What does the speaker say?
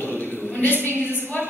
Которую ты говоришь. Und deswegen dieses Wort,